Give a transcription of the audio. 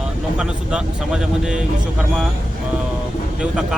लोकांनासुद्धा समाजामध्ये विश्वकर्मा देवता का.